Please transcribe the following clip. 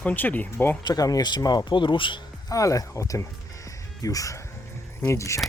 Kończyli, bo czeka mnie jeszcze mała podróż, ale o tym już nie dzisiaj.